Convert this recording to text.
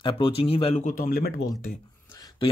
Approaching ही value को तो हम लिमिट बोलते हैं। तो।